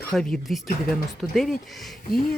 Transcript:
Хавіт 299 і